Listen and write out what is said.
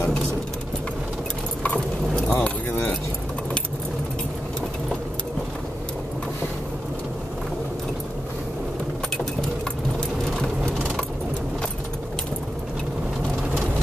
Oh, look at this.